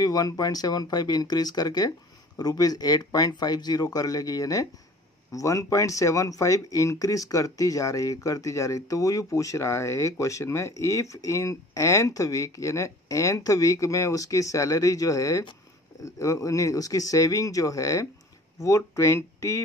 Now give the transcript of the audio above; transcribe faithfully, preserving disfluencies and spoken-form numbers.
One point seven five increase करके rupees eight point five zero कर लेगी, यानी one point seven five increase करती जा रही है करती जा रही है। तो वो यूँ पूछ रहा है क्वेश्चन में, if in nth week, यानी एंथ वीक में उसकी सैलरी जो है, नहीं, उसकी सेविंग जो है वो ट्वेंटी।